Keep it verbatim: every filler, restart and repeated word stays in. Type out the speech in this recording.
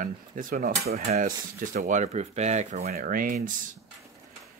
This one also has just a waterproof bag for when it rains.